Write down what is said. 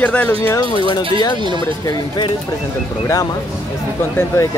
Izquierda de los Miedos, muy buenos días, mi nombre es Kevin Pérez, presento el programa. Estoy contento de que